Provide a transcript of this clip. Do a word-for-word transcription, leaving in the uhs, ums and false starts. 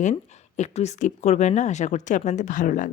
একটু স্কিপ করবেন না, আশা করছি আপনাদের ভালো লাগবে।